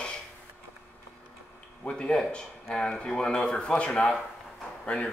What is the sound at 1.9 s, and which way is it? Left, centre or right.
Speech, centre.